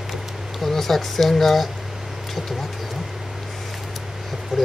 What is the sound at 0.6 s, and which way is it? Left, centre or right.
Speech, centre.